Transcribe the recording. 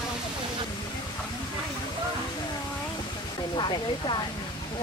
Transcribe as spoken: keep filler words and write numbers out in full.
เมนูเป็ด